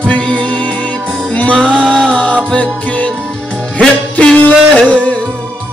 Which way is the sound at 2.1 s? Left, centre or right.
Left.